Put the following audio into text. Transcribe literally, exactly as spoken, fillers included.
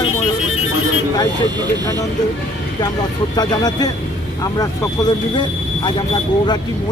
তাই সেই বিবেকানন্দকে আমরা শ্রদ্ধা জানাতে আমরা সকলে মিলে আজ আমরা গৌরহাটি।